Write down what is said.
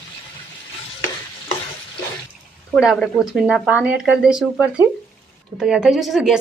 થોડા આપણે કોથમીરના પાન એડ કરી દઈશું ઉપરથી. તો તૈયાર થઈ જશે. ગેસ.